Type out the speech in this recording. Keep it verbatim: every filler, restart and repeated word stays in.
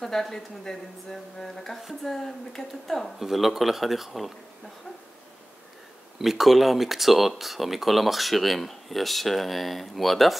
לדעת להתמודד עם זה ולקחת את זה בקטע טוב. ולא כל אחד יכול. נכון. מכל המקצועות או מכל המכשירים, יש מועדף?